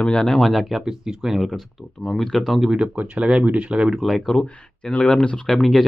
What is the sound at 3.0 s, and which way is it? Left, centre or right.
Speech, right.